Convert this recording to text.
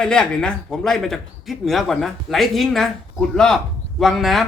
แรกเลยนะ ผมไล่มาจากทิศเหนือก่อนนะ ไหลทิ้งนะ ขุดลอก วังน้ำ